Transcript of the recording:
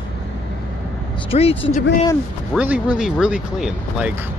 Streets in Japan, really, really, really clean. Like,